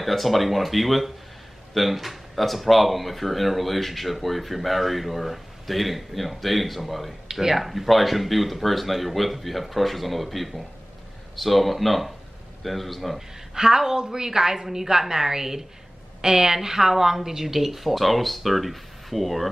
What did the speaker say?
That's somebody you want to be with, then that's a problem if you're in a relationship or if you're married or dating somebody. Then you probably shouldn't be with the person that you're with if you have crushes on other people. So no, the answer is no. How old were you guys when you got married, and how long did you date for? So I was 34.